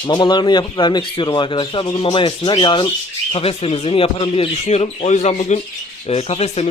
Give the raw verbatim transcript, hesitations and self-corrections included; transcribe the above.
Mamalarını yapıp vermek istiyorum arkadaşlar. Bugün mama yesinler. Yarın kafes temizliğini yaparım diye düşünüyorum. O yüzden bugün e, kafes temizliği